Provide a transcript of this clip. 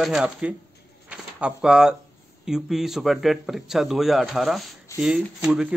है आपका UP super TET परीक्षा 2018, ये पूर्व के।